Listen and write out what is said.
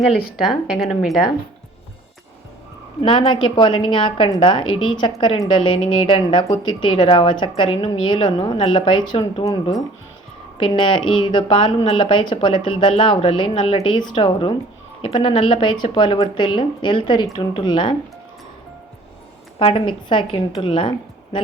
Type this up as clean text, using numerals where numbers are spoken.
ಇಷ್ಟ ಎಂಗನುಮ್ಮಿಡ. ನಾನಾಕೆ ಪೋಲೆ ನಿಂಗೆ ಹಾಕಂಡ ಇಡೀ ಚಕ್ಕರೆ ಉಂಡಲೆ ನಿಂಗೆ ಇಡಂಡ ಕುತ್ತಿತ್ತೆ ಇಡರಾವ ಚಕ್ಕರೆ ಇನ್ನೂ ಮೇಲನು ನಲ್ಲ ಪೈಚುಂಟು ಉಂಡು. ಪಿನ್ನೆ ಇದು ಪಾಲು ನಲ್ಲ ಪೈಚ ಪೋಲೆ ತಿಲ್ದಲ್ಲ ಅವರಲ್ಲಿ ನಲ್ಲ ಟೇಸ್ಟ್ ಅವರು. ಇಪ್ಪ ನಾ ನಲ್ಲ ಪೈಚ ಪೋಲೆ ಒರ್ತೆಲ್ ಎಲ್ತರಿಟ್ಟುಂಟುಲ್ಲ ಪಾಡ ಮಿಕ್ಸ್ ಹಾಕಿ ಉಂಟುಲ್ಲ.